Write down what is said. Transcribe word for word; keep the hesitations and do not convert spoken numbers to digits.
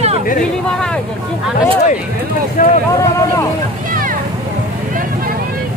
Ini mana aja sih?